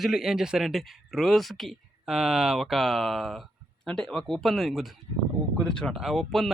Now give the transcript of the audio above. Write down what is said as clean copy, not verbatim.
ప్రజలు ఏం చేస్తారంటే రోజుకి ఒక అంటే ఒక ఒప్పందం కుదుర్చుకుంటారు. ఆ ఒప్పందం.